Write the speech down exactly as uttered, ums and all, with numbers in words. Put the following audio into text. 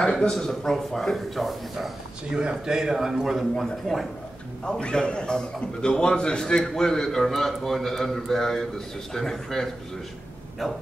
This is a profile you're talking about. So you have data on more than one point. Oh, You've got a- yes. a- a- But the ones that stick with it are not going to undervalue the systemic transposition. Nope.